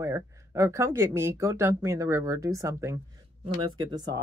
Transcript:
Or come get me, go dunk me in the river, do something. And let's get this off.